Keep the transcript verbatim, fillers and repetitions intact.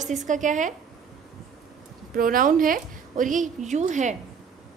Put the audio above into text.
इसका क्या है? प्रोनाउन है और ये यू है।